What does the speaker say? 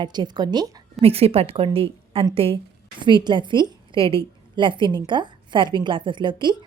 Add చేసుకొని mixie పట్టుకోండి. అంతే, స్వీట్ లస్సీ రెడీ. లస్సీని ఇంకా సర్వింగ్ గ్లాసెస్లోకి.